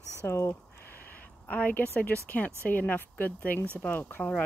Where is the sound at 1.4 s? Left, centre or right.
Left.